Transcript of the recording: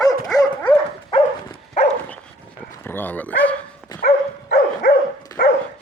Поправились.